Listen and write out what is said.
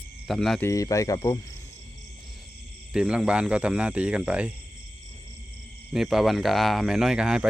ทำหน้าที่ไปครับผม ทีมหลังบ้านก็ทำหน้าที่กันไป นี่ปาวันกาแม่น้อยก็ให้ไป